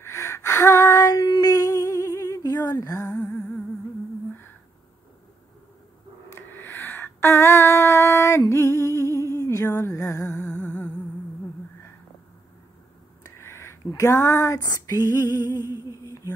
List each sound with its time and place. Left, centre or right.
0.0 s gasp: left
1.1 s a sound: left
3.2 s humming: centre
6.3 s a sound: left
9.3 s music: left
9.7 s music: left
9.9 s music: left
10.4 s music: centre
13.4 s a sound: left
14.6 s female singing: left
15.2 s music: right